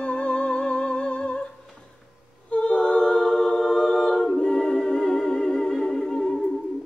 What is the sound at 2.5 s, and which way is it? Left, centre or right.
A capella, left.